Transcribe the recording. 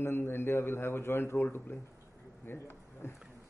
And India will have a joint role to play. Yeah.